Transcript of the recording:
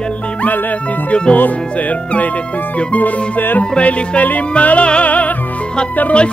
אלימלך איז געווארן זייער פרייליך, איז געווארן זייער פרייליך אלימלך, האט ער.